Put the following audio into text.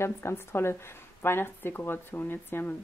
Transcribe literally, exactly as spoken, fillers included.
Ganz, ganz tolle Weihnachtsdekoration jetzt hier.